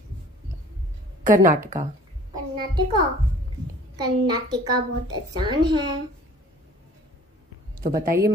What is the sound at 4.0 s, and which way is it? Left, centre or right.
Speech, centre.